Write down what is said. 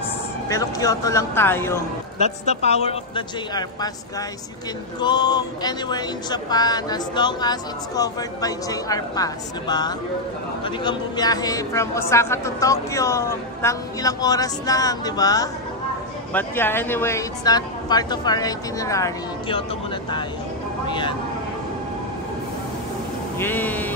Pero Kyoto lang tayo. That's the power of the JR Pass, guys. You can go anywhere in Japan as long as it's covered by JR Pass, di ba? Pwede kang bumiyahe from Osaka to Tokyo ng ilang oras lang, di ba? But yeah, anyway, it's not part of our itinerary. Kyoto muna tayo. Ayan. Yay!